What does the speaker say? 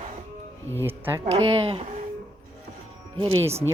І таке, і різні.